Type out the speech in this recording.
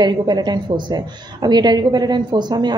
टेरिगोपैलेटाइन fossa है। अब ये टेरिगोपैलेटाइन फोसा में।